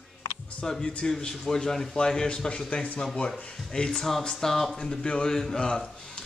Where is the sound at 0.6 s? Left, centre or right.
Centre.